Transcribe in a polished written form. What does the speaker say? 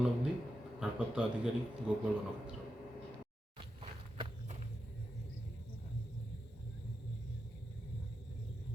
অবধি, ভারপ্রাপ্ত আধিকারিক, গোপগড় বনক্ষেত্র।